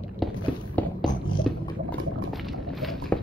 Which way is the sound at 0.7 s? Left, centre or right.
Centre.